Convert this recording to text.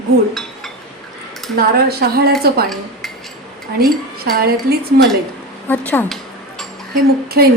गूळ, नारळ, शहाळ्याचं पाणी आणि शहाळ्यातलीच मलई. हे मुख्य.